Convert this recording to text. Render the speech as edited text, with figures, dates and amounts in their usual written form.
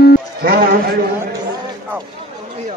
Hello.